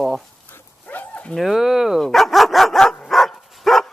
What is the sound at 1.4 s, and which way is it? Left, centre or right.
Speech, centre.